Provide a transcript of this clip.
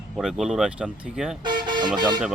পরে গলুরা স্ট্যান্ড থেকে আমরা জানতে।